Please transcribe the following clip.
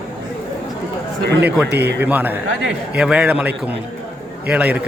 புண்ணியக்கோட்டி விமான வேழமலைக்கும் ஏழை இருக்க.